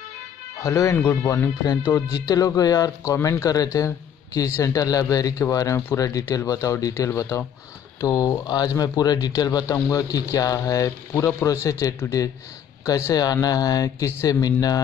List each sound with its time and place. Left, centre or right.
0.6 s speech: left
1.9 s speech: left
3.2 s speech: left
9.8 s speech: left